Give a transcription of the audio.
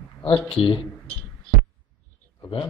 Aqui. Tá vendo?